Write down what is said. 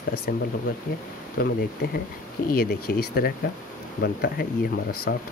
Assemble होकर के। तो हमें देखते हैं कि ये देखिए इस तरह का बनता है। ये हमारा शाफ्ट।